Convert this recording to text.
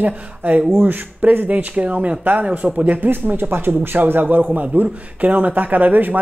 Né? Os presidentes querendo aumentar, né, o seu poder, principalmente a partir do Chávez agora com Maduro, querendo aumentar cada vez mais.